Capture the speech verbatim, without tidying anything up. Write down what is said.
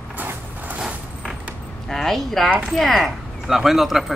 Ay, gracias. Las vendo a tres pesos.